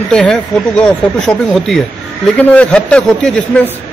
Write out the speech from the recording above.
हैं, photo shopping होती है, लेकिन वो एक हद तक होती है जिसमें।